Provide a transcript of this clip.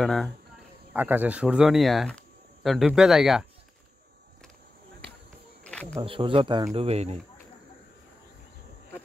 না আকাশে সূর্য নিয়ে তখন ডুববে জায়গা, সূর্য তখন ডুবেই নেই।